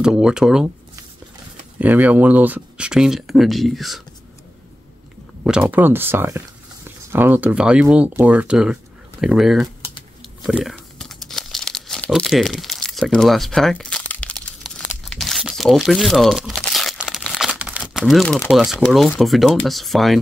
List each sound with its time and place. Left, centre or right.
0.0 s speech: centre
1.8 s speech: centre
5.4 s speech: centre
9.8 s typing: left
10.4 s tearing: centre
15.0 s crunch: centre
19.6 s speech: centre